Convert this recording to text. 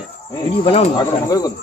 Video বানাও না।